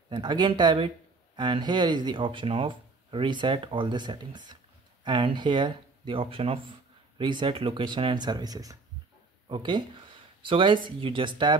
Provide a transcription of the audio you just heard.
Then again tap it, and here is the option of reset all the settings, and here the option of reset location and services. Okay, so guys, you just tap.